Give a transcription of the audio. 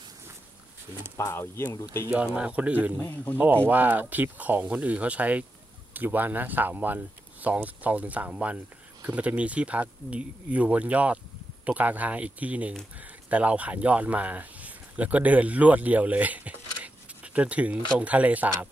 ตีนเปล่าเยี่ยมงดูตีน ยอดมากคนอื่นเขาบอกว่าทริปของคนอื่นเขาใช้ กี่วันนะ3 วัน2 ถึง 3 วัน คือมันจะมีที่พักอยู่บนยอดตรงกลางทางอีกที่หนึ่งแต่เราผ่านยอดมา แล้วก็เดินรวดเดียวเลย จนถึงตรงทะเลสาบ